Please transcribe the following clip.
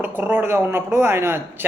కుర్రోడుగా ఉన్నప్పుడు ఆయన.